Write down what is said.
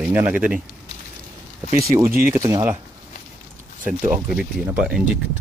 Ringan lah kita ni. Tapi COG ni ke tengah lah. Center of gravity. Nampak engine.